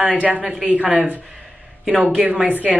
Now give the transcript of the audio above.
And I definitely kind of, you know, give my skin